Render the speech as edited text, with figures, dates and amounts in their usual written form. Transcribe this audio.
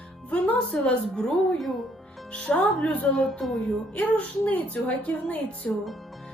Виносила збрую, шаблю золотую і рушницю гаківницю.